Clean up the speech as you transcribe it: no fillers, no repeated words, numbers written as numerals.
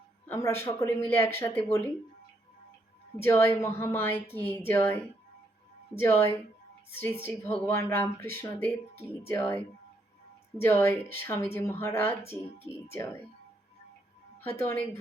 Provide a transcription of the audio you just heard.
আমরা সকলে মিলে একসাথে বলি, জয় মহামায় কি জয়, জয় শ্রী শ্রী ভগবান রামকৃষ্ণ দেব কি জয়, জয় স্বামীজি মহারাজ জি কি জয়। হয়তো অনেক।